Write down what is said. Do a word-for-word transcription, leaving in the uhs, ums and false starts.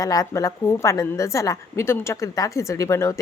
आलात, मला खूप आनंद झाला. मी तुमच्याकरिता खिचडी बनवते.